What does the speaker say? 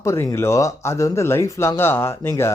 சாப்பிட்றீங்களோ அது வந்து லைஃப் லாங்காக நீங்கள்.